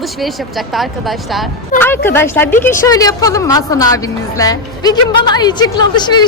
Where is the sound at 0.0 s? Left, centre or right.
Centre.